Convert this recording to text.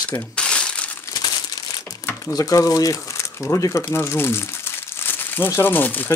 Заказывал я их вроде как на Жуме. Но все равно приходилось.